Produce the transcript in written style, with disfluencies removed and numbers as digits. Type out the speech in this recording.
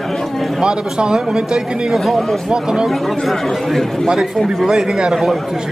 Maar er bestaan helemaal geen tekeningen van of wat dan ook. Maar ik vond die beweging erg leuk, dus.